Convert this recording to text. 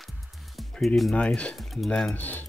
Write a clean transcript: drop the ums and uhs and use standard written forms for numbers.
Pretty nice lens.